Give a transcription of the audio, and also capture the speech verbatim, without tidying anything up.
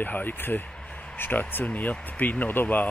Heike stationiert bin oder war.